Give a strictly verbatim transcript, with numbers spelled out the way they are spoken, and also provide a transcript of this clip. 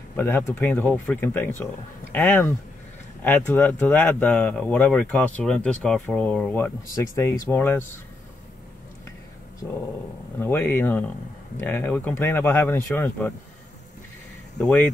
But they have to paint the whole freaking thing. So, and add to that, to that, uh, whatever it costs to rent this car for what, six days more or less. So in a way, you know, yeah, we complain about having insurance, but the way